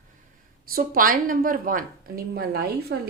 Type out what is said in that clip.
So pile number 1, ನಿಮ್ಮ ಲೈಫಲ್ಲಿ.